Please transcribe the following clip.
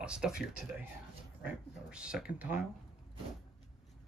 Stuff here today. All right, we got our second tile.